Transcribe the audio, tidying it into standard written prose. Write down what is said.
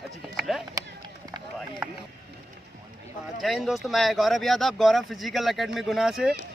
जय हिंद दोस्तों, मैं गौरव यादव, गौरव फिजिकल एकेडमी गुना से।